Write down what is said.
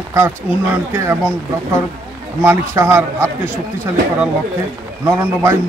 কাজ উন্নয়নকে এবং ডক্টর মানিক সাহার হাতকে শক্তিশালী করার লক্ষ্যে নরেন্দ্র ভাই।